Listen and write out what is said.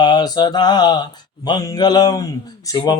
सदा मंगलम शुभ.